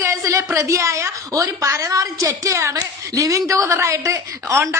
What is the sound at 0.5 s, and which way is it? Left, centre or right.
A woman's voice, right.